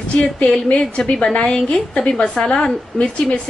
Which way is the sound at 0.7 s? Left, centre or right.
Left.